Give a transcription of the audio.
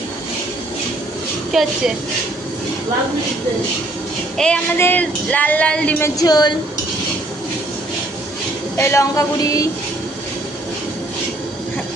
কি হচ্ছে? এই আমাদের লাল লাল ডিমের ঝোল, এই লঙ্কা গুঁড়ি।